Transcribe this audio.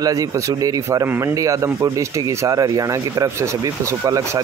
बालाजी पशु dairy farm मंडी Adampur district Hisar Haryana की तरफ से सभी पशुपालक।